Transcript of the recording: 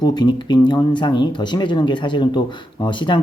빈익빈 현상이 더 심해지는 게 사실은 또 시장.